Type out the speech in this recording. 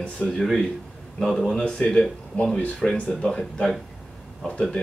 Surgery. Now the owner said that one of his friends, the dog had died after that.